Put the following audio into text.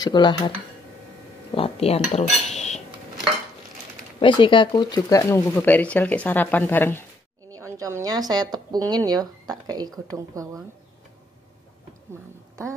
Sekolahan latihan terus. Wes iki aku juga nunggu Bapak Rizal kayak sarapan bareng. Ini oncomnya saya tepungin ya, tak kayak godong bawang. Mantap.